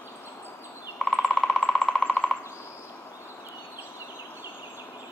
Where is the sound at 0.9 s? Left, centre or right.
Centre.